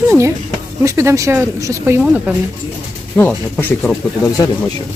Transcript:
Ну ні. Ми ж підемо ще щось поїмо, напевно. Ну ладно, пошли, коробку туда взяли, мы еще.